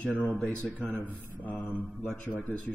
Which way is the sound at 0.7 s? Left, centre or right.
Left.